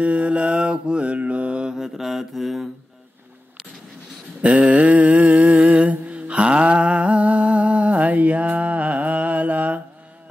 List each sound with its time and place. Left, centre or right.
0.0 s mantra: right
1.7 s mantra: centre
4.4 s a sound: right